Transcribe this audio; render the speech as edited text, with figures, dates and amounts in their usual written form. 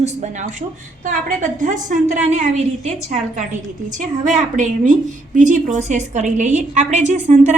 Juice બનાવશું. તો આપણે બધા જ સંતરાને આવી રીતે છાલ કાઢી લીધી છે. હવે આપણે એની બીજી પ્રોસેસ કરી લઈએ. આપણે જે સંતરા